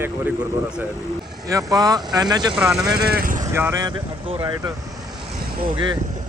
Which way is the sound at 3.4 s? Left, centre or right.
Centre.